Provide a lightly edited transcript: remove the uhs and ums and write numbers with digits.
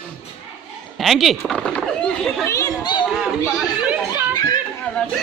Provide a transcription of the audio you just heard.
Hanky.